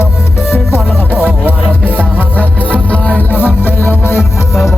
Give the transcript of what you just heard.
เห็นพอแล้วก็บอกว่าเราเป็นตาหักรักลายละหักใจเราไว้ก็